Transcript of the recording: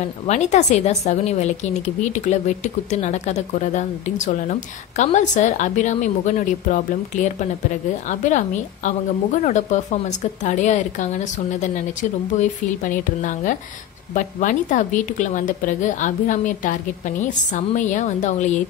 வனிதா செய்த சகுனி வேலைக்கு இன்னைக்கு வீட்டுக்குள்ளே வெட்டு குத்து நடக்காத குறைதான் அப்படின்னு சொல்லணும். Kamal sir Abirami முகனுடைய problem clear பண்ண பிறகு அபிராமி அவங்க முகனோட பெர்ஃபார்மன்ஸ்க்கு தடையாக இருக்காங்கன்னு சொன்னதை நினச்சி ரொம்பவே ஃபீல் பண்ணிட்டு இருந்தாங்க. பட் வனிதா வீட்டுக்குள்ளே வந்த பிறகு அபிராமியை டார்கெட் பண்ணி செம்மையாக வந்து அவங்கள.